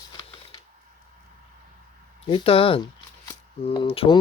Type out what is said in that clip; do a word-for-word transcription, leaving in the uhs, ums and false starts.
일단 음, 좋은.